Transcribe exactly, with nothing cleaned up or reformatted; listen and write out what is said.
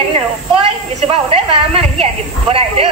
โอ้ยสิเว้าได้ว่ามาเฮียนบ่ได้เด้อ.